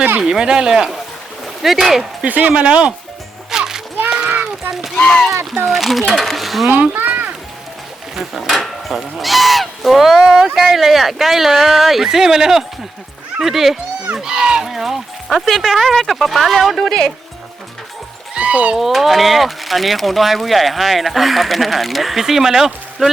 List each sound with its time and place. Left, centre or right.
0.2 s speech: centre
2.2 s speech: right
3.5 s music: centre
4.1 s a sound: centre
4.9 s speech: centre
5.6 s speech: centre
6.9 s a sound: right
8.1 s speech: centre
14.2 s speech: centre
14.7 s speech: centre
16.7 s speech: centre
18.3 s a sound: right
18.9 s speech: centre